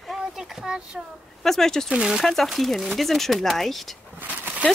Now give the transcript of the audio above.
Oh, die Katze. Was möchtest du nehmen? Du kannst auch die hier nehmen. Die sind schön leicht.